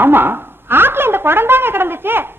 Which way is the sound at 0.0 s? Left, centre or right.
Right.